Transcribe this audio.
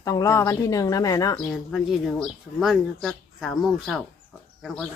ต้องรอวันที่ 1นะแม่เนาะ แม่นวันที่ 1มันสัก3 โมงเช้าจังค่อย